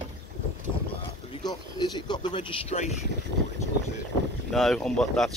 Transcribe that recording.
On that. Have you got? Is it got the registration for it, or is it? No, on what that's.